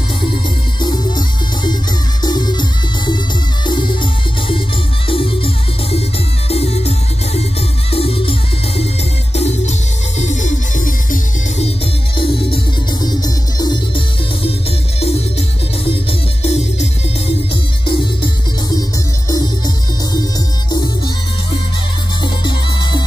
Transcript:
(no speech)